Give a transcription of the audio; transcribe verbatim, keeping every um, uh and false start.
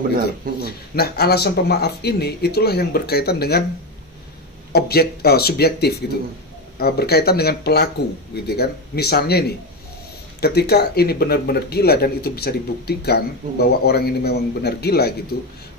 Benar. Gitu. Nah, alasan pemaaf ini itulah yang berkaitan dengan objek uh, subjektif gitu. Mm. Uh, berkaitan dengan pelaku gitu kan. Misalnya ini, ketika ini benar-benar gila dan itu bisa dibuktikan Mm. bahwa orang ini memang benar gila gitu.